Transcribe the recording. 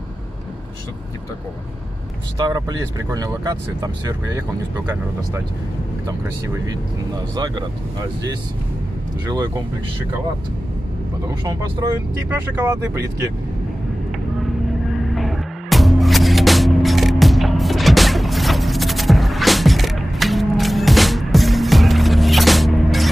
Что-то типа такого. В Ставрополе есть прикольные локации. Там сверху я ехал, не успел камеру достать. Там красивый вид на загород. А здесь жилой комплекс «Шоколад». Потому что он построен типа шоколадной плитки.